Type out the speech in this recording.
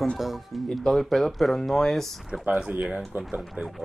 Contados. Y todo el pedo, pero no es... ¿Qué pasa si llegan con 32?